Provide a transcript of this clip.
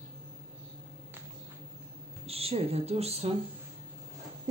Şöyle dursun.